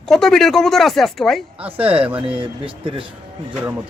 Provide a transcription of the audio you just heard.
কত বিটের কবুতর আছে আজকে ভাই? আছে মানে 20-30 জোড়ার মতো।